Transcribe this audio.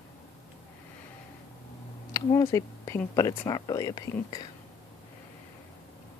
I want to say pink, but it's not really a pink.